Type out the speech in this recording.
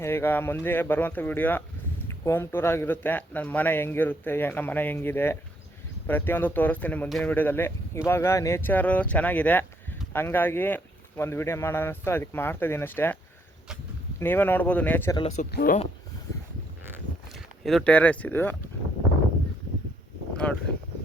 ಈಗ ಮುಂದೆ ಬರುವಂಥ video home tour ಆಗಿರುತ್ತೆ. ನನ್ನ ಮನೆ ಹೆಂಗಿರುತ್ತೆ, ನಮ್ಮ ಮನೆ ಹೆಂಗಿದೆ, ಪ್ರತಿಯೊಂದು ತೋರಿಸ್ತೀನಿ ಮುಂದಿನ ವೀಡಿಯೋದಲ್ಲಿ. ಇವಾಗ ನೇಚರು ಚೆನ್ನಾಗಿದೆ, ಹಂಗಾಗಿ ಒಂದು ವೀಡಿಯೋ ಮಾಡೋಣ ಅನ್ನಿಸ್ತು, ಅದಕ್ಕೆ ಮಾಡ್ತಾಯಿದ್ದೀನಿ ಅಷ್ಟೇ. ನೀವೇ ನೋಡ್ಬೋದು ನೇಚರೆಲ್ಲ ಸುತ್ತಲೂ. ಇದು ಟೆರೆಸ್, ಇದು ನೋಡಿರಿ.